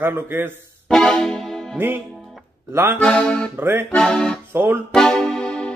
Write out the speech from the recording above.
Lo que es mi, la, re, sol.